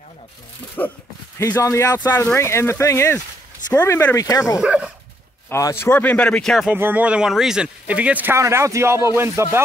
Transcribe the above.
He's on the outside of the ring, and the thing is, Scorpion better be careful. Scorpion better be careful for more than one reason. If he gets counted out, Diablo wins the belt.